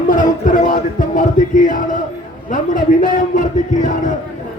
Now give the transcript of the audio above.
നമ്മുടെ ഉത്തരവാദിത്തം വർദ്ധിക്കുകയാണ്, നമ്മുടെ വിനയം വർദ്ധിക്കുകയാണ്.